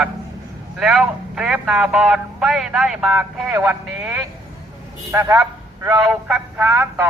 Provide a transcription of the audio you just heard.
แล้วเซฟนาบอนไม่ได้มาแค่วันนี้ นะครับ เราคัดค้านต่อ